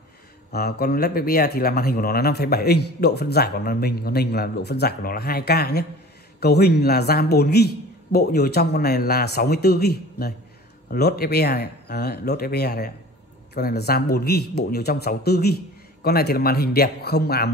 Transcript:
Con Note FE thì là màn hình của nó là 5,7 inch, độ phân giải của màn hình là độ phân giải của nó là 2K nhé. Cấu hình là RAM 4GB, bộ nhớ trong con này là 64GB. Này, Note FE này, Note FE này. Con này là RAM 4GB, bộ nhớ trong 64GB. Con này thì là màn hình đẹp, không ám.